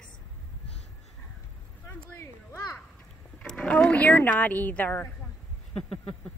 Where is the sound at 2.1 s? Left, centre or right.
Left.